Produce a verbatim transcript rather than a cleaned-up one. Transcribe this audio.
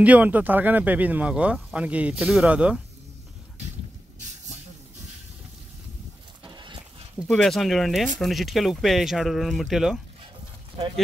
హిందీ వంట తలకానే అయిపోయింది మాకు, మనకి తెలుగు రాదు. ఉప్పు వేసాను చూడండి, రెండు చిటికెలు ఉప్పు వేసాడు, రెండు ముట్టెలు.